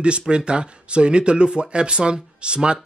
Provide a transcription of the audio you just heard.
This printer. So you need to look for Epson Smart.